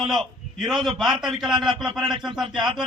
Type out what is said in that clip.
ఈ రోజు భారత వికలాంగుల హక్కుల పరిరక్షణ సమితి ఆధ్వర్యంలో.